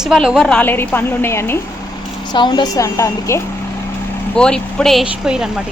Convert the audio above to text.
వాళ్ళు ఎవరు రాలేరు, ఈ పనులు ఉన్నాయని సౌండ్ వస్తుందంట, అందుకే బోర్ ఇప్పుడే వేసిపోయారు అనమాట.